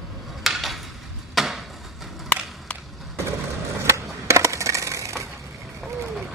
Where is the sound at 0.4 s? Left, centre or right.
Centre.